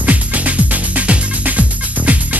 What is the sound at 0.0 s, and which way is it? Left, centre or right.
Music, right.